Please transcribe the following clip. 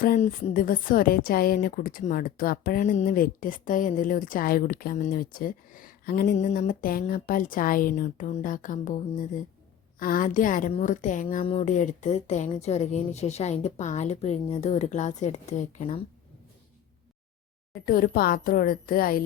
Friends, ദിവസം ഒരേ ചായ തന്നെ കുടിച്ച് മടുത്തു. അപ്പോഴാണ് ഇന്ന് വ്യത്യസ്തമായി എന്തെങ്കിലും ഒരു ചായ കുടിക്കാമെന്ന് വെച്ച്. അങ്ങനെ ഇന്ന് നമ്മൾ തേങ്ങാപ്പാൽ ചായയാണ് കേട്ടോ ഉണ്ടാക്കാൻ പോകുന്നത്. ആദ്യം അരമുറി തേങ്ങാമൂടി എടുത്ത് തേങ്ങ ചുരകിയതിന് ശേഷം അതിന്റെ പാല് പിഴിഞ്ഞത് ഒരു ഗ്ലാസ് എടുത്ത് വെക്കണം. എന്നിട്ട് ഒരു പാത്രം എടുത്ത് അതിൽ